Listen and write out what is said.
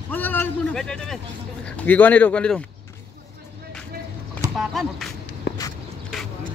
Gikuan dito, kuan dito. Pakan.